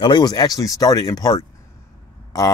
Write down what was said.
LA was actually started in part